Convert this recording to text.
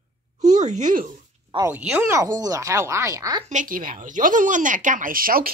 Who are you? Oh, you know who the hell I am. I'm Mickey Mouse. You're the one that got my show.